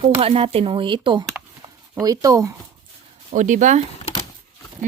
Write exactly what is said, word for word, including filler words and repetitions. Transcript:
Kuha natin, oh, ito. Oh, ito. Oh, di ba?